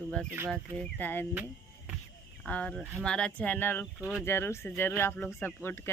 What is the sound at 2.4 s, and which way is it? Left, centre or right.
Speech, centre.